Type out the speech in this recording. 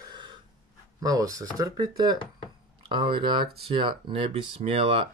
Malo se strpite, ali reakcija ne bi smjela.